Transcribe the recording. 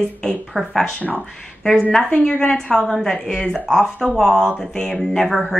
A professional. There's nothing you're going to tell them that is off the wall that they have never heard.